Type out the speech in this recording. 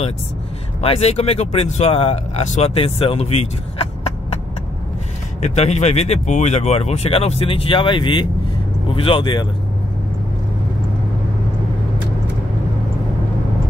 Antes. Mas aí como é que eu prendo a sua atenção no vídeo? Então a gente vai ver depois agora. Vamos chegar na oficina, a gente já vai ver o visual dela.